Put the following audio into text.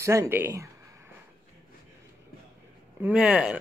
Sunday. Man,